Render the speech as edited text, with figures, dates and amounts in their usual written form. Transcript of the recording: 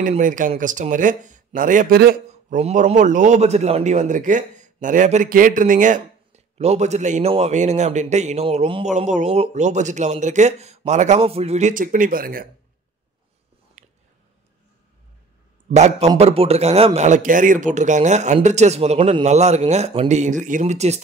Maintain பண்ணியிருக்காங்க customer. நிறைய பேர் ரொம்ப ரொம்ப லோ பட்ஜெட்டில் வண்டி வந்திருக்கு. நிறையா பேர் கேட்டிருந்தீங்க லோ பட்ஜெட்டில் இனோவா வேணுங்க அப்படின்ட்டு. இனோவா ரொம்ப ரொம்ப லோ பட்ஜெட்டில் வந்திருக்கு. மறக்காமல் full video check பண்ணி பாருங்கள். பேக் பம்பர் போட்டிருக்காங்க, மேலே கேரியர் போட்டிருக்காங்க. அண்டர் சேஸ் முதற்கொண்டு நல்லா இருக்குங்க வண்டி. இரும்பு சேஸ்.